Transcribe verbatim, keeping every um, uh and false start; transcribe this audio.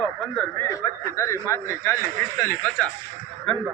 પંદર, વીસ, પચીસ, ત્રીસ, પાંત્રીસ, ચાલીસ, પિસ્તાલીસ, પચાસ.